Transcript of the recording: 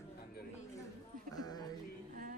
Hungary. Hi.